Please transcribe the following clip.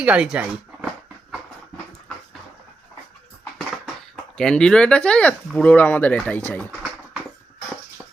গাড়ি চাই। ক্যান্ডিরও এটা চাই আর বুড়োরও আমাদের এটাই চাই।